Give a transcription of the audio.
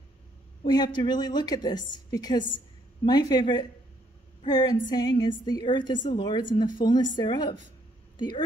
We have to really look at this because my favorite prayer and saying is, the earth is the Lord's and the fullness thereof. The